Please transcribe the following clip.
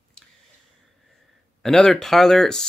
Another Tyler